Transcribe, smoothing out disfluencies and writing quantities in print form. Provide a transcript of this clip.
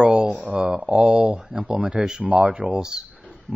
All implementation modules.